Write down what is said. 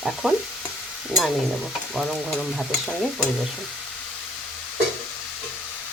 এখন নামিয়ে নেব, গরম গরম ভাতের সঙ্গে পরিবেশন।